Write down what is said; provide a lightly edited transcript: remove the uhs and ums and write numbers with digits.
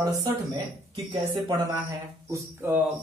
68 में कि कैसे पढ़ना है, उस।